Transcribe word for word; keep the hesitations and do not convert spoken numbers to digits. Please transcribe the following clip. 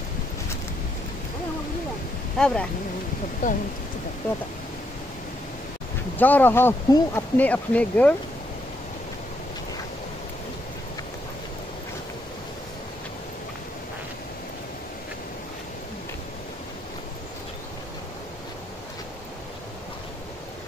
जा रहा हूँ अपने अपने घर।